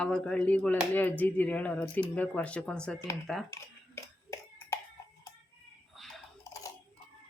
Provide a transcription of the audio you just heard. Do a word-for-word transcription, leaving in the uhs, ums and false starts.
ಆವಾಗ ಹಳ್ಳಿಗಳಲ್ಲಿ ಅಜ್ಜಿದಿರು ಹೇಳೋರು, ತಿನ್ಬೇಕು ವರ್ಷಕ್ಕೊಂದ್ಸತಿ ಅಂತ.